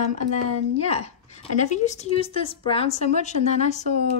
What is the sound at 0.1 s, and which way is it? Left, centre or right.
A woman's voice, centre.